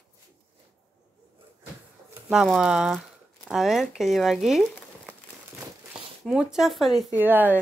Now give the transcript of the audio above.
Vamos a ver qué lleva aquí. Muchas felicidades.